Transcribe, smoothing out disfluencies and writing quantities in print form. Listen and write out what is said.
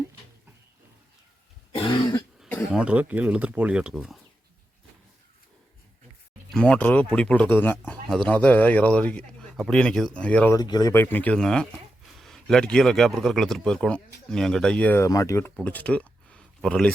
Motor கீழே இழுத்துட்டு போலியே இருக்குது. மோட்ரு பிடிப்புல இருக்குதுங்க. அதனால தான் 20 அடிக்கு அப்படியே நிற்கிது. 20 அடிக்கு கீழே பைப் நிற்கிதுங்க. இல்லாட்டி கீழே கேப் இருக்கிற இழுத்துட்டு போயிருக்கணும். நீ எங்கள் டையை மாட்டி விட்டு பிடிச்சிட்டு அப்புறம் ரிலீஸ்.